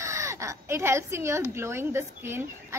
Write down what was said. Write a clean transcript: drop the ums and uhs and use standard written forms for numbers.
It helps in your glowing the skin.